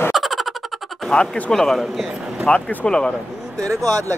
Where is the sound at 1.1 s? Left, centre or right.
Centre.